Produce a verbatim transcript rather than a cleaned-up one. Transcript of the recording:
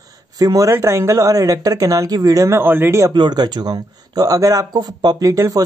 Femoral triangle और adductor canal की video मैं ऑलरेडी अपलोड कर चुका हूँ, तो अगर आपको पॉप्लिटियल।